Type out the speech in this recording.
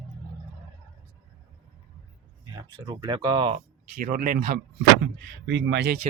นี่ครับสรุปแล้วก็ขี่รถเล่นครับ วิ่งมาเฉ